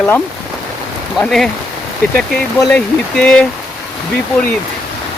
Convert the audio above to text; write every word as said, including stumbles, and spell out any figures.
গেলাম, মানে এটাকেই বলে হিতে বিপরীত।